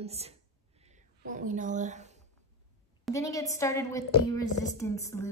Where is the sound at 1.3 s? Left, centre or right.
Right.